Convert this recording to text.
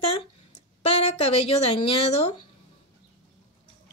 Para cabello dañado.